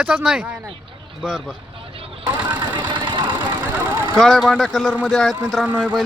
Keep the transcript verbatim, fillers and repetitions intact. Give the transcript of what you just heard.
याचाच नाही. बर बर. काळ्या बांड्या कलर मध्ये आहेत मित्रांनो हे बैल.